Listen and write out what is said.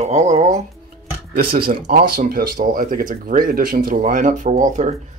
So all in all, this is an awesome pistol. I think it's a great addition to the lineup for Walther.